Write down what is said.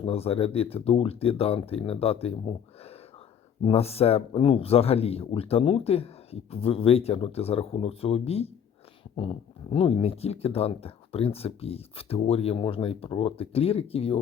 Зарядити до ульти Данте і не дати йому на себе, ну, взагалі ультанути і витягнути за рахунок цього бій. Ну і не тільки Данте, в принципі, в теорії можна і проти кліриків його.